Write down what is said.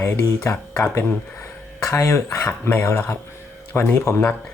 ดีจากการเป็น ไข้หัดแมวแล้วครับ วันนี้ผมนัด